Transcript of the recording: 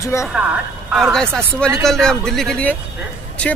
और गाइस आज सुबह निकल रहे हैं हम दिल्ली के लिए। 6।